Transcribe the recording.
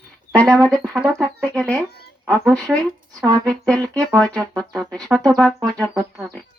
তাহলে আমাদের ভালো থাকতে গেলে অবশ্যই সয়াবিন তেলকে বর্জন করতে হবে, শতভাগ বর্জন করতে হবে।